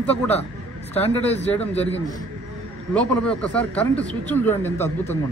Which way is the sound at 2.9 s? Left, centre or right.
Centre.